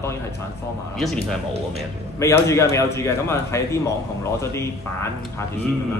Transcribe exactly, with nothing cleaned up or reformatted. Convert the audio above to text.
當然係 Transformer 啦。而家市面上係冇喎，未有住。未有住嘅，未有住嘅，咁啊係啲網紅攞咗啲版拍住先咁樣。